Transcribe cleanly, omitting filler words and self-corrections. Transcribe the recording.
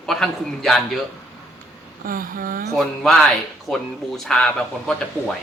เพราะท่านคุมวิญญาณเยอะ อ่าฮะ คนไหว้คนบูชาบางคนก็จะป่วย